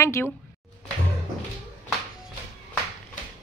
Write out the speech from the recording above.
Thank you.